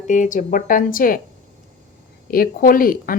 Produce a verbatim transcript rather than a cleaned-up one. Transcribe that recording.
તે જે બટન છે એ ખોલી.